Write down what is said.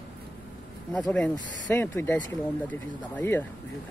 Mais ou menos 110 quilômetros da divisa da Bahia, o Rio.